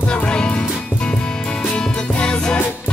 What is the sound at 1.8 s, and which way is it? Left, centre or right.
Music, centre.